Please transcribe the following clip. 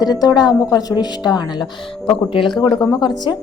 മധുരത്തോടാകുമ്പോൾ കുറച്ചുകൂടി ഇഷ്ടമാണല്ലോ. അപ്പോൾ കുട്ടികൾക്ക് കൊടുക്കുമ്പോൾ കുറച്ച്